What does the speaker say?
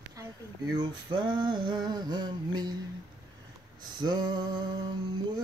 You find me somewhere.